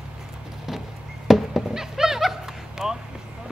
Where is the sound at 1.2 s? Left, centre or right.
Centre.